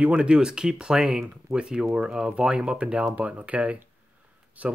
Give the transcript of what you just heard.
You want to do is keep playing with your volume up and down button, okay? So